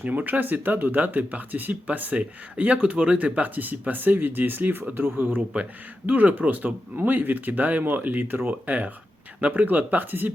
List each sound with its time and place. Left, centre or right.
0.0 s speech: right
6.1 s speech: right